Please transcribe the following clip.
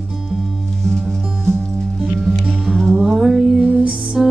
How are you so